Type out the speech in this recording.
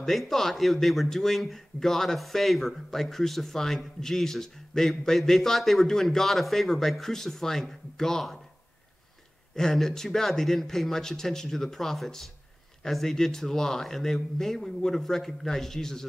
They thought they were doing God a favor by crucifying Jesus. They thought they were doing God a favor by crucifying God. And too bad they didn't pay much attention to the prophets as they did to the law. And they maybe would have recognized Jesus.